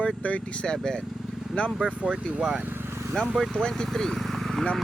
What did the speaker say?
37, number 41, number 23, number